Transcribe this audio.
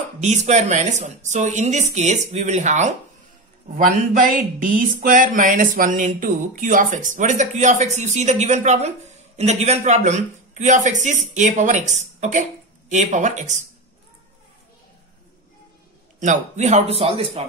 D square minus 1. So in this case, we will have 1 by d square minus 1 into q of x. What is the q of x? You see the given problem? In the given problem, q of x is a power x. Okay, a power x. Now we have to solve this problem.